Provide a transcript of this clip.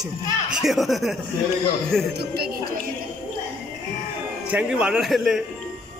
Thank you भनेर यसले।